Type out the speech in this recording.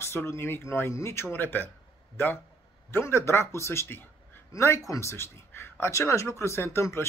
Absolut nimic, nu ai niciun reper. Da? De unde dracu să știi? N-ai cum să știi. Același lucru se întâmplă.